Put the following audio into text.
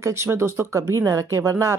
कक्ष में दोस्तों कभी न रखें, वरना।